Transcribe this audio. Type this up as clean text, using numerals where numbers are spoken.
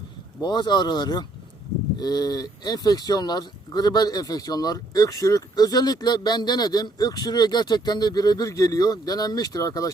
Boğaz ağrıları, enfeksiyonlar, gribal enfeksiyonlar, öksürük. Özellikle ben denedim. Öksürüğe gerçekten de birebir geliyor. Denenmiştir arkadaşlar.